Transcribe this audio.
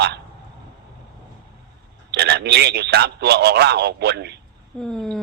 นั่นแหละมีเลขอยู่สามตัวออกล่างออกบน อืม